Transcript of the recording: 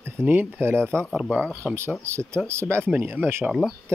2 3 4 5 6 7 8، ما شاء الله.